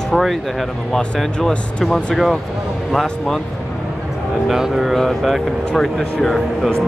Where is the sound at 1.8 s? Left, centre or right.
Centre.